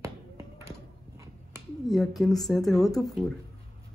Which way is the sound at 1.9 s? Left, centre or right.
Centre.